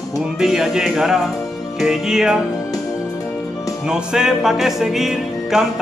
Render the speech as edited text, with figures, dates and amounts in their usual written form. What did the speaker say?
Un día llegará que ya no sepa qué seguir cantando.